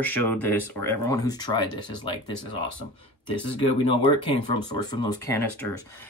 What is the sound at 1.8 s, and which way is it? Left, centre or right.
Speech, left.